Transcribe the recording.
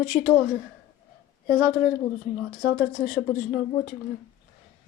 Вночі теж. Я завтра не буду знімати. Завтра це ще будеш на роботі. Блин.